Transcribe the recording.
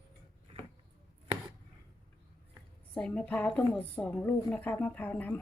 ใส่มะพร้าวทั้งหมด2ลูกนะคะมะพร้าวน้ำ